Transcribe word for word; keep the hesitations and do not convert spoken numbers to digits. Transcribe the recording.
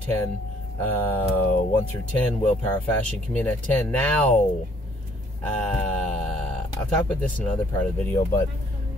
ten, uh, one through ten, willpower fashion, come in at ten. Now, uh, I'll talk about this in another part of the video, but